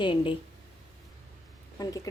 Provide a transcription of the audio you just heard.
చేయండి. మనకి ఇక్కడ.